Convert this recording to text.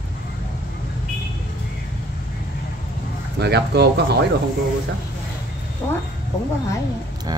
Mà gặp cô có hỏi được không cô Sáu? Có, cũng có hỏi vậy.